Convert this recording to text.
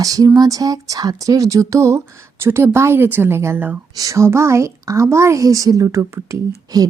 হাসির মাঝে এক ছাত্রের জুতো ছুটে বাইরে চলে গেল। সবাই আবার হেসে লুটোপুটি। হেড।